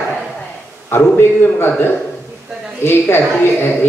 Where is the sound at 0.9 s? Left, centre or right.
Left.